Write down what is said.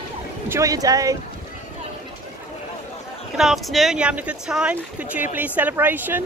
Enjoy your day. Good afternoon, you having a good time? Good Jubilee celebration?